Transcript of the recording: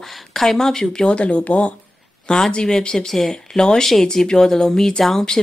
ခိုင်မဖြူပြောသလိုပေါ့ငါးကြီးပဲဖြစ်ဖြစ်လောရှည်ကြီးပြောသလိုမိချောင်းဖြစ်။